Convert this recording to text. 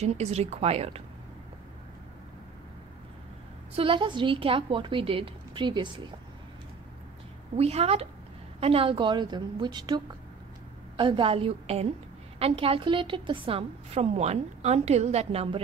Is required. So let us recap what we did previously. We had an algorithm which took a value n and calculated the sum from 1 until that number.